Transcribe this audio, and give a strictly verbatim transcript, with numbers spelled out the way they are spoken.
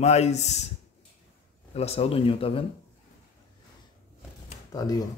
Mas ela saiu do ninho, tá vendo? Tá ali, ó.